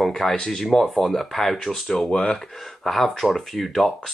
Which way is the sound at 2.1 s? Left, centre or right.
Left.